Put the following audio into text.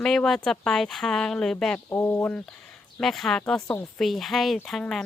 ไม่ว่าจะปลายทางหรือแบบโอน แม่ค้าก็ส่งฟรีให้ทั้งนั้น